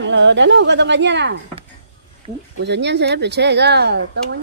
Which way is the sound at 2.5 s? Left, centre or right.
Right.